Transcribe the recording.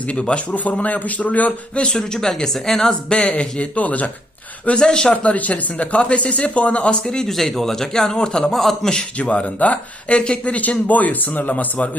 Gibi başvuru formuna yapıştırılıyor ve sürücü belgesi en az B ehliyetli olacak. Özel şartlar içerisinde KPSS puanı asgari düzeyde olacak. Yani ortalama 60 civarında. Erkekler için boy sınırlaması var.